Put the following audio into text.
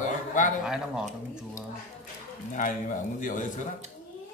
Bát đấy. Ai nó ngọt nó không chua. Này mà uống rượu thì sướng lắm.